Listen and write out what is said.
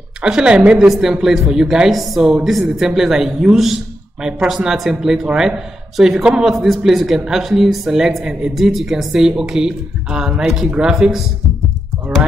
Actually, I made this template for you guys. So this is the template I use, my personal template. All right, so if you come over to this place, you can actually select and edit. You can say, okay, Nike graphics. All right.